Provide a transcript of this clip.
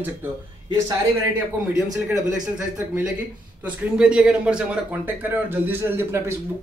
सकते हो। ये सारी वैरायटी आपको मीडियम से लेकर XXL size तक मिलेगी। तो स्क्रीन पे दिए गए नंबर से हमारा कॉन्टैक्ट करें और जल्दी से जल्दी अपना पीस बुक।